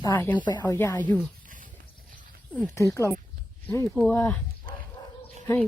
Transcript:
ตายังไปเอายาอยู่ ถือกล่องให้วัว ให้